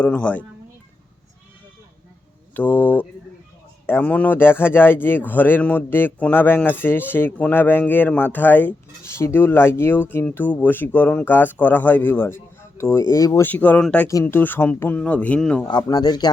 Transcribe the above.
হয়। তো এমনও দেখা যায় যে ঘরের মধ্যে কোনা ব্যাঙ আছে, সেই কোনা ব্যাঙের মাথায় সিঁদুর লাগিয়েও কিন্তু বশীকরণ কাজ করা হয় ভিউয়ার্স। তো এই বশীকরণটা কিন্তু সম্পূর্ণ ভিন্ন। আপনাদেরকে।